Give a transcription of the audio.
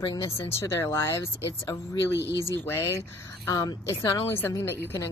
Bring this into their lives. It's a really easy way. It's not only something that you can